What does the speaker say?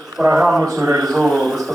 Програму цю реалізовувала безпосередньо.